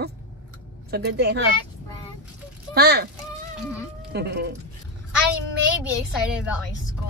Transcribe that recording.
It's a good day, huh? Huh? Mm-hmm. I may be excited about my school.